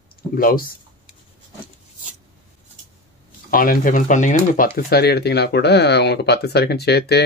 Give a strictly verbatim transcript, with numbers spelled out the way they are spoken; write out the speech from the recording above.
Blouse. Online payment பண்ணிங்கன்னா நீங்கள் பத்து சாரி எடுத்தீங்கன்னா கூட உங்களுக்கு பத்து சாரிக்கும் சேர்த்தே.